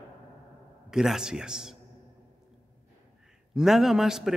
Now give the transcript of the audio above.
Gracias. Nada más.